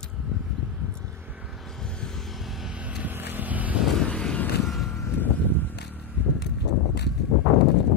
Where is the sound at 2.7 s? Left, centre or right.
Right.